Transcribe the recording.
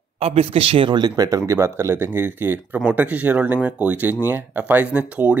अब इसके share holding pattern की बात कर लेते हैं कि प्रमोटर की शेयर होल्डिंग में कोई चेंज नहीं है। एफआईज ने थोड़ी